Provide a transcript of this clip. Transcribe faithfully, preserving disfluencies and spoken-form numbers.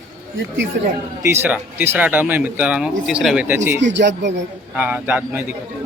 ये तीसरा. तिसरा तिसरा टर्म आहे मित्रांनो, तिसऱ्या वेत्याची. इसकी जात बघा. हा, जात माहिती.